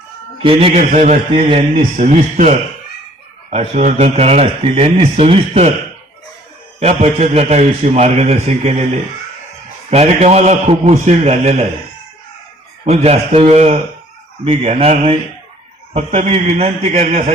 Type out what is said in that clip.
केनेकर साहेब असतील, यांनी सविस्तर, हर्षवर्धन कराड असतील, यांनी सविस्तर या बचत गटाविषयी मार्गदर्शन केलेले. कार्यक्रमाला खूप उशीर झालेला आहे, म्हणून जास्त वेळ मी घेणार नाही. फक्त मी विनंती करण्यासाठी.